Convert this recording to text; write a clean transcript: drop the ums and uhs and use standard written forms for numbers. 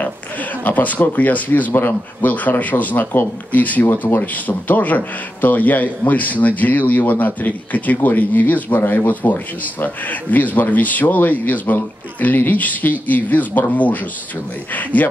А поскольку я с Визбором был хорошо знаком и с его творчеством тоже, то я мысленно делил его на три категории: не Визбора, а его творчество. Визбор веселый, Визбор лирический и Визбор мужественный. Я